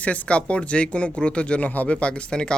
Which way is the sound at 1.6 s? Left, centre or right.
Left.